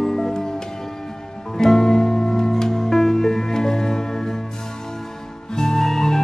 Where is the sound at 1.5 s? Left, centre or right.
Centre.